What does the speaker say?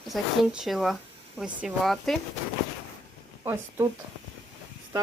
Закінчила висівати. Ось тут.